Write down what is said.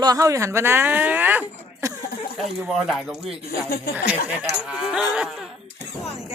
รอเฮาอยู่หันปะนะ ใช่อยู่บ่ได้ลงนี่อีกใหญ่